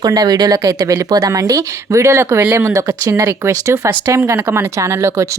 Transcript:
వీడియోలోకి అయితే వెళ్ళిపోదామండి. వీడియోలోకి వెళ్లే ముందు ఒక చిన్న request, first time కనుక మన ఛానల్లోకి వచ్చిన